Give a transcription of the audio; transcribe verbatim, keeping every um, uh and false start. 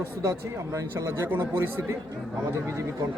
প্রস্তুত আছি আমরা ইনশাল্লাহ, যে কোনো পরিস্থিতি আমাদের বিজিবি।